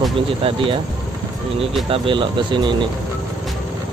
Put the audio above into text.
Provinsi tadi ya. Ini kita belok ke sini nih.